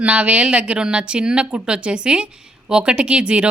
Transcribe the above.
నా వేలు దగ్గర ఉన్న చిన్న కుట్టు వచ్చేసి 1కి 0.